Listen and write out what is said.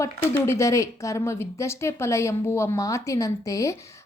ಪಟ್ಟು ದುಡಿದರೆ ಕರ್ಮವಿದ್ದಷ್ಟೇ ಫಲ ಎಂಬುವ ಮಾತಿನಂತೆ.